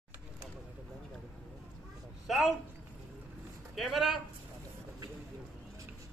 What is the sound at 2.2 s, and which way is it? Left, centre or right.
Speech, centre.